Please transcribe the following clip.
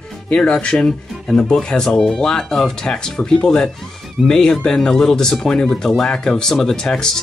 Introduction, and the book has a lot of text. For people that may have been a little disappointed with the lack of some of the text.